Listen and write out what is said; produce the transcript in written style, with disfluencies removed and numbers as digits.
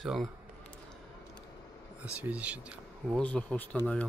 Освежитель воздуха установил.